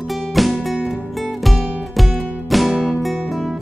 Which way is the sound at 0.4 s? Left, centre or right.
Centre.